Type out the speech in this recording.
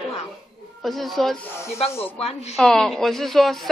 不好。我是说，你帮我关。哦，我是说。